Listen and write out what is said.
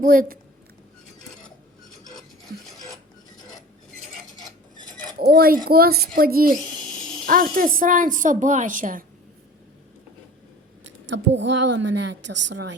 Будет. Ой, господи. Ах ти срань собача. Напугала мене ця срань.